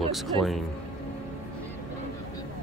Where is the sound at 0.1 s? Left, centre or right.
Centre.